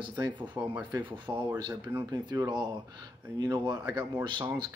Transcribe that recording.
Thankful for all my faithful followers that have been with me through it all. And you know what? I got more songs.